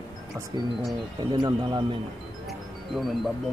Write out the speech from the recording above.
Paske m gon pendeng anndan la menn. Yo menn, m pap ba w.